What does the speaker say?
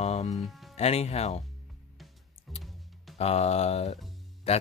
Anyhow, that's